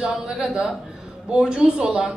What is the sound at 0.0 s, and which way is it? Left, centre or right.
A woman's voice, centre.